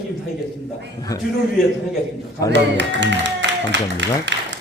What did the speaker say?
살겠습니다. 주를 위해서 살겠습니다. 할렐루야. 감사합니다.